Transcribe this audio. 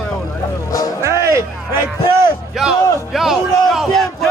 ¡Ey! ¡En 3, 2, 1, tiempo!